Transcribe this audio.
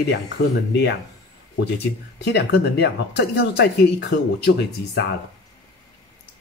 2颗能量，火结晶贴2颗能量哈，再应该说再贴1颗，我就可以击杀了。